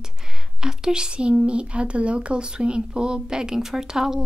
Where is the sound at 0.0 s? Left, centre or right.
Centre.